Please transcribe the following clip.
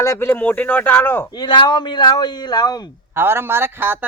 પેલી મોટી નોટ આલો. ઈ લાવો, ઈ લાવો, ઈ લાવો. હવારે મારે ખાતર.